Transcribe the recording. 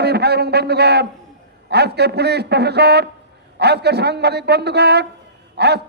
ভাই এবং বন্ধুগণ, আজকে পুলিশ প্রশাসন, আজকে সাংবাদিক বন্ধুগণ, আজকে।